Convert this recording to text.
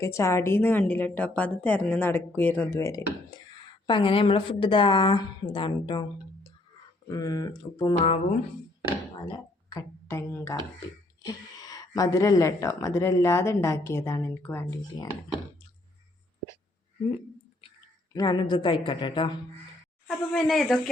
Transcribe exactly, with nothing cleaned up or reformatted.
ചാടിയെന്ന് കണ്ടില്ല കേട്ടോ. അപ്പോൾ അത് തിരഞ്ഞ് നടക്കുമായിരുന്നു ഇതുവരെ. അപ്പം അങ്ങനെ നമ്മളെ ഫുഡ് ഇതാ ഇതാണ് കേട്ടോ, ഉപ്പുമാവും അതുപോലെ കട്ടൻ കാപ്പി. മധുരമല്ല കേട്ടോ, മധുരമില്ലാതെ ഉണ്ടാക്കിയതാണ് എനിക്ക് വേണ്ടിയിട്ട്. ഞാൻ ഞാനിത് കഴിക്കട്ടെ കേട്ടോ. അപ്പോൾ പിന്നെ ഇതൊക്കെ.